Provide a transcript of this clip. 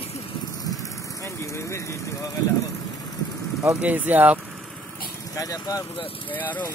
Kan di wewet di orang galak apa. Oke, siap. Ka Jafar buka gaya rong.